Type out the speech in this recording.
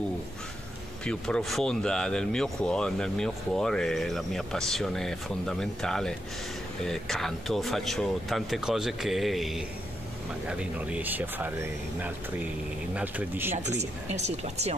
Più profonda del mio cuore, nel mio cuore, la mia passione fondamentale. Canto, faccio tante cose che magari non riesci a fare in altre discipline. In situazioni.